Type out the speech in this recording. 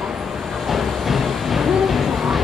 この列車は。